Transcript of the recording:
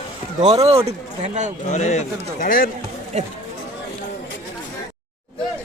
ধরো ওটি।